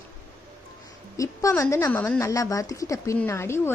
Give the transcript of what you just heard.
இப்போ வந்து நம்ம வந்து நல்லா வதக்கிட்ட பின்னாடி.